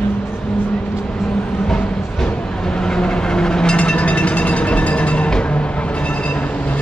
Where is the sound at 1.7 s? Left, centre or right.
Left.